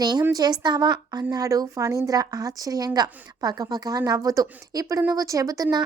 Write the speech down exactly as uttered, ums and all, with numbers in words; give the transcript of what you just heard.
స్నేహం చేస్తావా అన్నాడు ఫణీంద్ర ఆశ్చర్యంగా పకపక నవ్వుతూ. ఇప్పుడు నువ్వు చెబుతున్న.